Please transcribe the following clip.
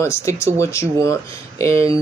Stick to what you want, and